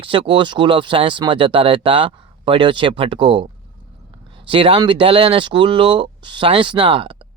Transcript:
શિક્ષકો school of સાયન્સમાં જતા રહેતા પડ્યો છે ફટકો. શ્રી રામ વિદ્યાલય અને સ્કૂલો સાયન્સના.